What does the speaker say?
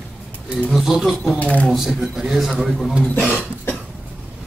Nosotros como Secretaría de Desarrollo Económico.